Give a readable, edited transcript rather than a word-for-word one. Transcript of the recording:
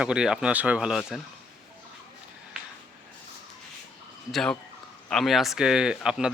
আশা করি আপনারা সবাই ভালো আছেন। যাই হোক, আমি আজকে আপনাদের।